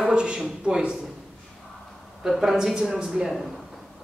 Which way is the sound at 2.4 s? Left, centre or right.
Centre.